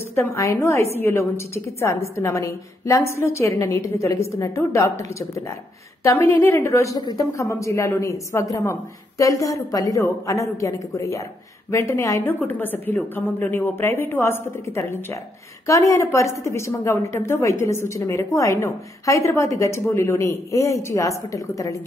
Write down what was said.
ప్రస్తుతం ఆయన్ను ఐసీయూలో ఉంచి చికిత్స అందిస్తున్నామని, లంగ్స్ లో చేరిన నీటిని తొలగిస్తున్నట్టు డాక్టర్లు చెబుతున్నారు. తమ్మినేని 2 రోజుల క్రితం ఖమ్మం జిల్లాలోని స్వగ్రామం తెల్దారుపల్లిలో అనారోగ్యానికి గురయ్యారు. వెంటనే ఆయన్ను కుటుంబ సభ్యులు ఖమ్మంలోని ఓ ప్రైవేటు ఆసుపత్రికి తరలించారు. కానీ ఆయన పరిస్థితి విషమంగా ఉండటంతో వైద్యుల సూచన మేరకు ఆయన్ను హైదరాబాద్ గచ్చిబౌలిలోని ఏఐజీ హాస్పిటల్కు తరలించారు.